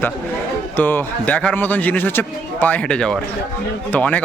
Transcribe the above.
তো দেখার মতন জিনিস হচ্ছে পায়ে হেঁটে যাওয়ার। তো অনেক।